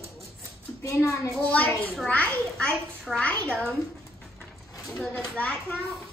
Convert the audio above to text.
Been on a train. I've tried them. So does that count?